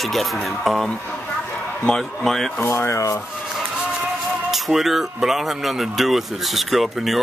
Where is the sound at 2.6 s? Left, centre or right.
Left.